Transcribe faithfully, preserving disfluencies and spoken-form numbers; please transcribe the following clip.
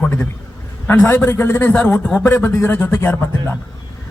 ಕೊಂಡಿದ್ದೀವಿ. ನಾನು ಸಾಹೇಬರಿಗೆ ಕೇಳಿದ್ದೀನಿ, ಸರ್, ಒಟ್ಟು ಒಬ್ಬರೇ ಬಂದಿದ್ದೀರಾ, ಜೊತೆಗೆ ಯಾರು ಬಂದಿಲ್ಲ ಅಂತ.